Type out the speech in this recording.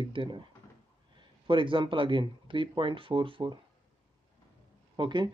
लिख देना है। For example again 3.44, okay.